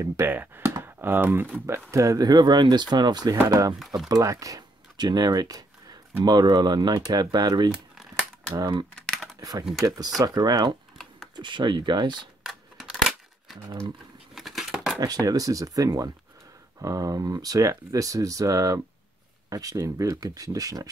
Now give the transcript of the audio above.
Bare. But whoever owned this phone obviously had a black generic Motorola NiCad battery. If I can get the sucker out to show you guys. Actually, yeah, this is a thin one. So yeah, this is actually in real good condition.